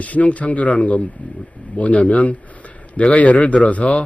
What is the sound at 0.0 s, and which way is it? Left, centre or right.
Speech, left.